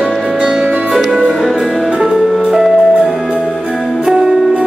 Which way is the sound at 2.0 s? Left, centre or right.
Centre.